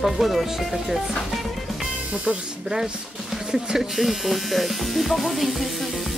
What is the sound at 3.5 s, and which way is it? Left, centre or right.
Speech, centre.